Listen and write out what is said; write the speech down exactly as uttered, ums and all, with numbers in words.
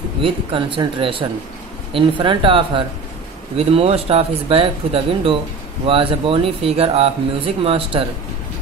With concentration. In front of her, with most of his back to the window, was a bony figure of music master.